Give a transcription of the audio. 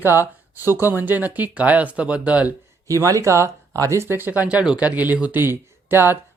सुख म्हणजे नक्की काय असतं बद्दल. ही मालिका आधीच प्रेक्षकांच्या डोक्यात गेली होती. त्यात.